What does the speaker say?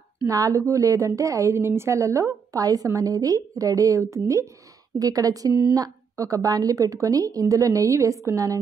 4 లేదంటే 5 నిమిషాలలో పాయసం అనేది రెడీ అవుతుంది. ఇంక ఇక్కడ చిన్న ఒక బాణలి పెట్టుకొని ఇందులో నెయ్యి వేసుకున్నానండి.